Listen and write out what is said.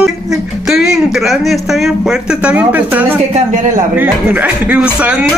Estoy bien grande, está bien fuerte, está bien pesada. Pues tienes que cambiar el abrelatas. Y usando.